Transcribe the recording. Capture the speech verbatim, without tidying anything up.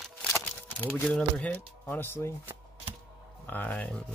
Will we get another hit? Honestly, I'm